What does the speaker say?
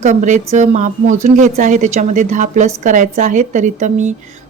कमरेचं माप मोजून घ्यायचं आहे, त्याच्यामध्ये 10 प्लस करायचं आहे. तर इथं मी